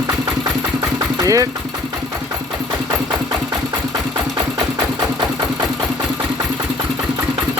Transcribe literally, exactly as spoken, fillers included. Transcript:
อีก